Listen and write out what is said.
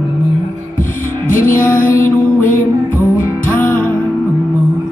Baby, I ain't waiting for time no more.